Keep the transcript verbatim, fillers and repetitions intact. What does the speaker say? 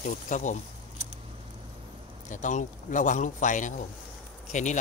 จุดครับผม แต่ต้องระวังลูกไฟนะครับผม แค่นี้